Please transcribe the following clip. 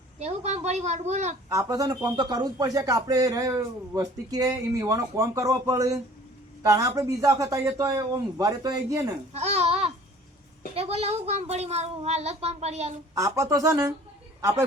એવું કામ પડી મારું, બોલો. આપણે છે ને કોમ તો કરવું જ પડશે કે આપણે રે વસ્તી કે એમ એવાનો કોમ કરવો પડે, કારણ આપણે બીજા વખત આવીએ તો ઓમ ઉભા રે તો આવી જઈએ ને. હા, તે બોલો, હું કામ પડી મારું? હાલ જ કામ કરી આલું. આપણે તો છે ને આપણે.